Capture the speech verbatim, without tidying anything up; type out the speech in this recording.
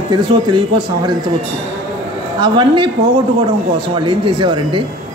తెలుసో తెలియకో సంహరించవచ్చు. అవన్నీ పోగొట్టుకోవడం కోసం వాళ్ళు ఏం చేసేవారంటే.